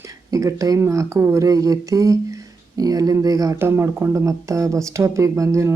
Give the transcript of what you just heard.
ಈಗ ಟೈಮ್ 4:30 ಆಗೈತಿ. ಅಲ್ಲಿಂದ ಈಗ ಆಟೋ ಮಾಡ್ಕೊಂಡು ಮತ್ತು ಬಸ್ ಸ್ಟಾಪಿಗೆ ಬಂದ್ವಿ.